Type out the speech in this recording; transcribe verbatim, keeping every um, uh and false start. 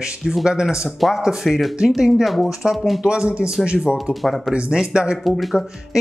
Divulgada nesta quarta-feira, trinta e um de agosto, apontou as intenções de voto para a presidência da República em